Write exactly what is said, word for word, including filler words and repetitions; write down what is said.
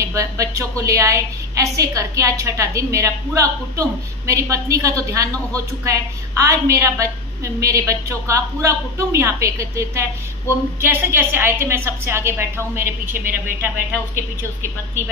बच्चों को ले आए। ऐसे करके आज छठा दिन मेरा पूरा कुटुंब, मेरी पत्नी का तो ध्यान हो चुका है, आज मेरा बच, मेरे बच्चों का पूरा कुटुंब यहाँ पे एकत्रित है। वो जैसे जैसे आए थे मैं सबसे आगे बैठा हूँ, मेरे पीछे मेरा बेटा बैठा है, उसके पीछे उसकी पत्नी।